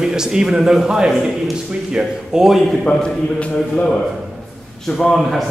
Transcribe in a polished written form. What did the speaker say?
It's even a note higher, you get even squeakier, or you could bump it even a note lower. Siobhan has